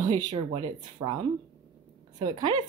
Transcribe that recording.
Really sure what it's from. So it kind of